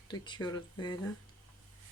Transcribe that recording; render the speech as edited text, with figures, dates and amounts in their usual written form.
Döküyoruz böyle.